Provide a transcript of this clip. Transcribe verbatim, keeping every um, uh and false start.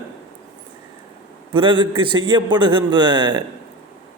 பிறருக்கு செய்யப்படுகின்ற.